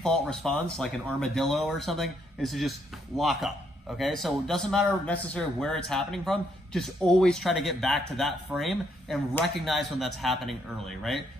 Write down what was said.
Default response, like an armadillo or something, is to just lock up, okay? So it doesn't matter necessarily where it's happening from, just always try to get back to that frame and recognize when that's happening early, right?